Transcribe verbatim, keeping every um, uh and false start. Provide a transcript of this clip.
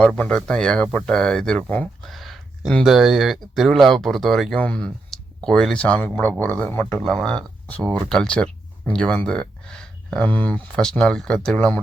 Cover பண்ணுறது தான் ஏகப்பட்ட இது இருக்கும். இந்த திருவிழாவை பொறுத்த வரைக்கும் கோயிலுக்கு சாமி கும்பிட போகிறது மட்டும் இல்லாமல், ஸோ ஒரு கல்ச்சர். இங்கே வந்து ஃபஸ்ட் நாள் திருவிழா.